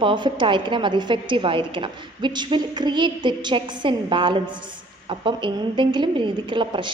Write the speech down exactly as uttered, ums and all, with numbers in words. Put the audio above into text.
Perfect ആയിരിക്കണം, അത് effective ആയിരിക്കണം, which will create the checks and balances. അപ്പം എന്തെങ്കിലും രീതിക്കുള്ള പ്രശ്നം.